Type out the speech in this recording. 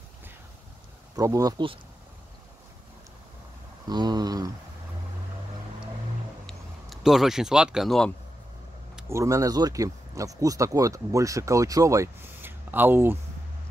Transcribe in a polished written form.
Пробуем на вкус. Тоже очень сладкая, но у румяной зорьки вкус такой вот больше калычевой, а у